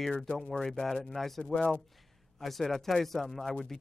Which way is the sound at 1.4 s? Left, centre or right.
Left.